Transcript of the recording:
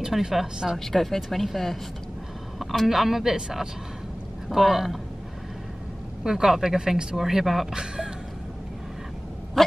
21st. Oh, she got it for her 21st. I'm a bit sad, but we've got bigger things to worry about.